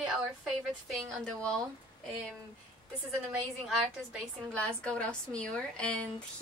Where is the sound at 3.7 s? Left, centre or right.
Centre.